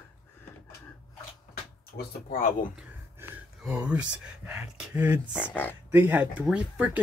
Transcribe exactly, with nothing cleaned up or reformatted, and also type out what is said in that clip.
What's the problem? Those had kids. They had three freaking.